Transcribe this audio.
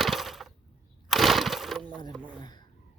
মারে মা।